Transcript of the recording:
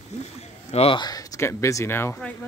Oh, it's getting busy now.